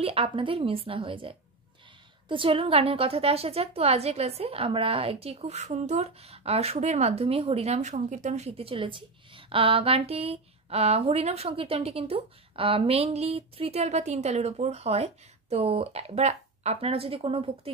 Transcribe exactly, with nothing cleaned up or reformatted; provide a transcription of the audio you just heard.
আপনাদের মিস না হয়ে যায়। তো চলুন গানের কথাতে আসা যাক। তো আজকের ক্লাসে আমরা একটি খুব সুন্দর সুরের মাধ্যমে হরিনাম সংকীর্তন শিখতে চলেছি। গানটি হরিনাম সংকীর্তনটি কিন্তু মেইনলি ত্রিতাল বা তিন তালের ওপর হয়। তো এবার আপনারা যদি কোনো ভক্তি